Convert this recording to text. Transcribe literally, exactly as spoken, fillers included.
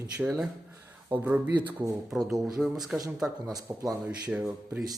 Закінчили. Обробітку продовжуємо, скажімо так. У нас по плану ще.